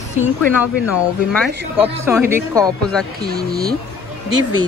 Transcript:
5,99. Mais opções de copos aqui de vidro.